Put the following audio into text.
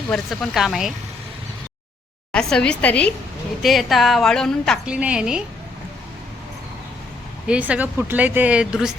वरचं पण काम आहे. आज 26 तारीख. इथे आता वाळू आणून टाकली नाही यांनी. हे सगळं फुटलंय, ते दुरुस्त.